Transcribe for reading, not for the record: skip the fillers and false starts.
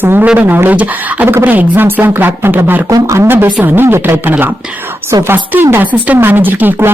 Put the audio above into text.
உங்களோட நாலேஜ், அதுக்கப்புறம் எக்ஸாம்ஸ் எல்லாம் கிராக் பண்ற மாதிரி இருக்கும். அந்த பேஸ்ல வந்து நீங்க ட்ரை பண்ணலாம். சோ ஃபர்ஸ்ட் இந்த அசிஸ்டன்ட் மேனேஜருக்கு ஈக்குவலா.